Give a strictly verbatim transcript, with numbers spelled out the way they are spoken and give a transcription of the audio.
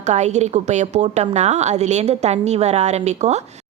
காய்கறி குப்பையை போட்டோம்னா அதுலேருந்து தண்ணி வர ஆரம்பிக்கும்.